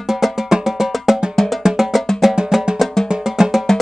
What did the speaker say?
(no speech)